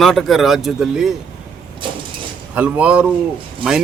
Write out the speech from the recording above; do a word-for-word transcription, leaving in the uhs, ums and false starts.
ಕರ್ನಾಟಕ ರಾಜ್ಯದಲ್ಲಿ ಹಲವಾರು ಮೈನಿಂಗ್.